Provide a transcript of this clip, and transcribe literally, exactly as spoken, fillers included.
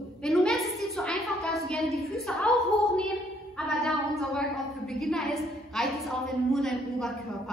Wenn du merkst, es ist dir zu einfach, darfst du gerne die Füße auch hochnehmen, aber da unser Workout für Beginner ist, reicht es auch, wenn du nur deinen Oberkörper